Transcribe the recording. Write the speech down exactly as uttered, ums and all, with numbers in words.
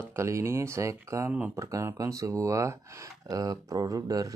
Kali ini saya akan memperkenalkan sebuah uh, produk dari.